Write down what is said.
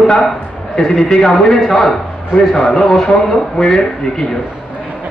Que significa muy bien chaval, ¿no? Oso ondo, muy bien, y quillo.